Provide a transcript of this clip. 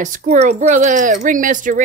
Squirrel brother, Ringmaster.